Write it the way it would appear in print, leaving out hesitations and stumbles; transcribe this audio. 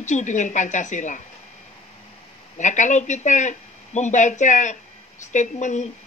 Dengan Pancasila. Nah, kalau kita membaca statement